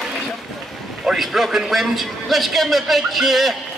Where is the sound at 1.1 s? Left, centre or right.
Centre.